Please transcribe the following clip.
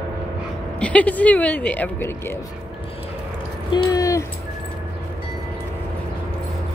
Is he really ever gonna give?